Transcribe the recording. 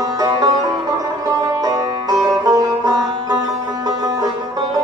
(no speech)